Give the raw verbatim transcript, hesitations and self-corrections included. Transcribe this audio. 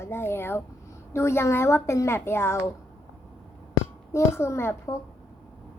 ได้แล้ว ดูยังไงว่าเป็น map เรา นี่คือ map พวก